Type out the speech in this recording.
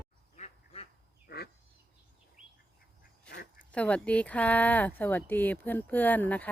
สวัสดีค่ะ สวัสดีเพื่อนๆนะคะ